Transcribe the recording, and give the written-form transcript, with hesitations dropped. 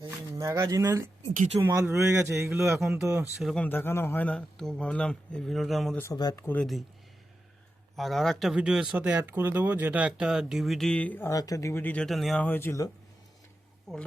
এই ম্যাগাজিনের কিছু মাল রয়ে গেছে, এইগুলো এখন তো সেরকম দেখানো হয় না, তো ভাবলাম এই ভিডিওটার মধ্যে সব অ্যাড করে দিই। আর একটা ভিডিও এর সাথে অ্যাড করে দেবো, যেটা একটা ডিভিডি, আর একটা ডিভিডি যেটা নেওয়া হয়েছিল।